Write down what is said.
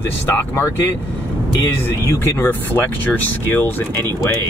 The stock market is you can reflect your skills in any way.